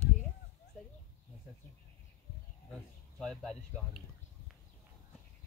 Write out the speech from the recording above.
چای بعدش به هم.